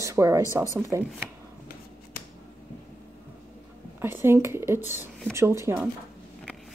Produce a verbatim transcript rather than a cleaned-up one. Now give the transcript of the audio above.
Swear I saw something. I think it's the Jolteon.